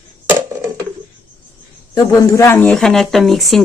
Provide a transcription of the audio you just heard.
তো বন্ধুরা, আমি এখানে একটা মিক্সিং